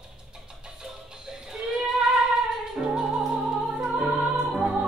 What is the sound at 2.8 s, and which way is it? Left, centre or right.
Music, centre.